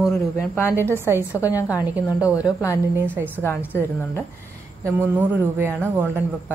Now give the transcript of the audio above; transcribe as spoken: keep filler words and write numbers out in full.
രൂപയാണ്. പ്ലാന്റിന്റെ സൈസൊക്കെ ഞാൻ കാണിക്കുന്നുണ്ട്, ഓരോ പ്ലാന്റിന്റെയും സൈസ് കാണിച്ചു തരുന്നുണ്ട്. ഇത് മുന്നൂറ് രൂപയാണ് ഗോൾഡൻ.